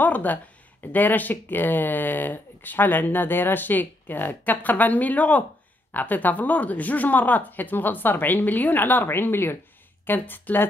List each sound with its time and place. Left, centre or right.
0.0 s speech: left